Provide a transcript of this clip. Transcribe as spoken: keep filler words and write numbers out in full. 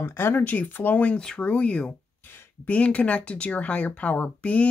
Energy flowing through you, being connected to your higher power, being